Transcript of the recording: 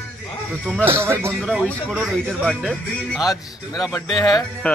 তো তোমরা সবাই বন্ধুরা উইশ করো রোহিতের বার্থডে। आज मेरा बर्थडे है।